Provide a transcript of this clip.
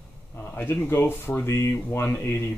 I didn't go for the 180